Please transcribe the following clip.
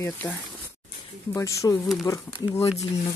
Это большой выбор гладильных.